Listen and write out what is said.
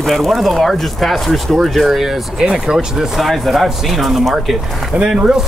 Bed, one of the largest pass-through storage areas in a coach this size that I've seen on the market. And then real